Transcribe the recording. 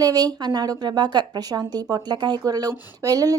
లేవే అన్నాడు ప్రభాకర్. ప్రశాంతి పొట్లకాయ కూరలో వెల్లుల్లి.